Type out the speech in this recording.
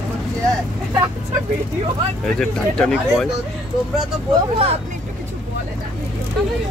এই যে টাইটানিক বয়। তোমরা তো বলবে, আপনি একটু কিছু বলেন।